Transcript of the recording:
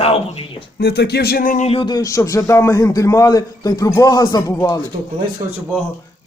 Не такі вже нині люди, щоб жидами гендель мали, та й про Бога забували. Хто колись хоче Богу,